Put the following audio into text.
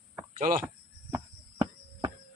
Chalo.